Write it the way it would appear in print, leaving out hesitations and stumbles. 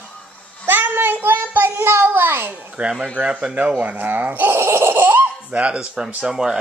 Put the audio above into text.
Grandma and Grandpa, no one. Grandma and Grandpa, no one, huh? That is from somewhere.